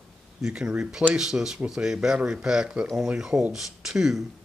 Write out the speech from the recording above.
You can replace this with a battery pack that only holds 2